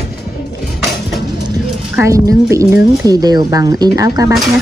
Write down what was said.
Khay nướng vị nướng thì đều bằng inox các bác nhé.